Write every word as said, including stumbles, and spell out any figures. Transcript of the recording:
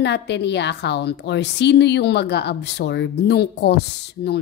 Natin i-account or sino yung mag-a-absorb nung cost nung.